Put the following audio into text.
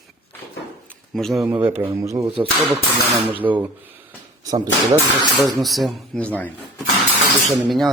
Можливо, ми виправимо. Можливо, це в скобах проблема, можливо, сам пістолет вже себе зносив, не знаю. Скоби ще не міняли.